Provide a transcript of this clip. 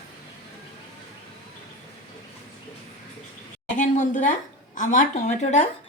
দেখেন বন্ধুরা, আমার টমেটোটা।